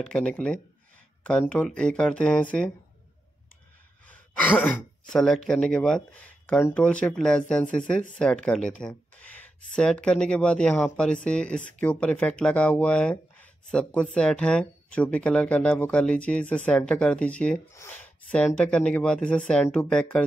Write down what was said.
करने के लिए कंट्रोल ए करते हैं। इसे सेलेक्ट करने के बाद control shift less than से इसे सेट कर लेते हैं। सेट करने के बाद यहाँ पर इसे इसके ऊपर इफेक्ट लगा हुआ है, सब कुछ सेट है, जो भी कलर करना है वो कर लीजिए। इसे सेंटर कर दीजिए। सेंटर करने के बाद इसे send to back कर।